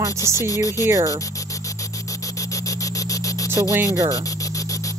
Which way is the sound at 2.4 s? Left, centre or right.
Left.